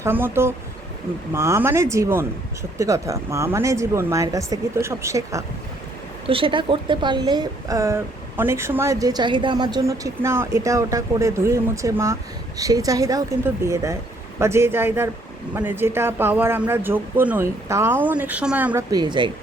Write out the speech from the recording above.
মতো মা মানে জীবন, সত্যি কথা, মা মানে জীবন, মায়ের কাছ থেকেই তো সব শেখা। তো সেটা করতে পারলে অনেক সময় যে চাহিদা আমার জন্য ঠিক না, এটা ওটা করে ধুয়ে মুছে মা সেই চাহিদাও কিন্তু দিয়ে দেয়। বা যে চাহিদার মানে যেটা পাওয়ার আমরা যোগ্য নই, তাও অনেক সময় আমরা পেয়ে যাই।